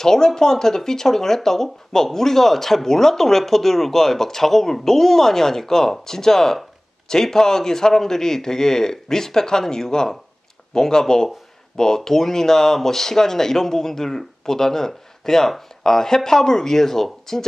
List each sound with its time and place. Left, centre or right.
0.0 s speech: centre